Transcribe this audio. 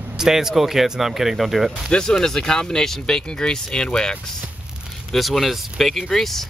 Stay in school, kids. No, I'm kidding. Don't do it. This one is a combination bacon grease and wax. This one is bacon grease.